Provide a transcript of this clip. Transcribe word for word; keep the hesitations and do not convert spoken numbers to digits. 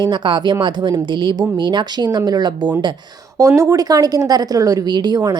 കാവ്യമാധവനും ദിലീപും മീനാക്ഷിയും തമ്മിലുള്ള ബോണ്ട് ഒന്നുകൂടി കാണിക്കുന്ന തരത്തിലുള്ള ഒരു വീഡിയോ ആണ്.